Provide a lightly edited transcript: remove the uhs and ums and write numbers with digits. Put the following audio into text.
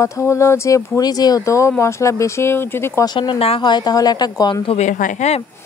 কথা হলো যে ভুঁড়ি যেহেতু মশলা বেশি যদি কষানো না হয় তাহলে একটা গন্ধ বের হয়, হ্যাঁ।